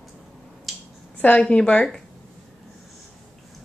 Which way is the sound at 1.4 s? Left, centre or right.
Centre.